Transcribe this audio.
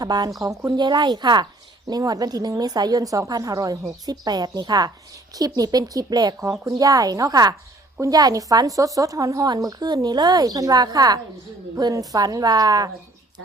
บาลของคุณยายไล่ค่ะ ในงวดวันที่ 1 เมษายน 2568 นี่ค่ะ คลิปนี้เป็นคลิปแรกของคุณยายเนาะค่ะ คุณยายนี่ฝันสดๆฮ้อนๆเมื่อคืนนี้เลยเพิ่นว่าค่ะ เพิ่นฝันว่า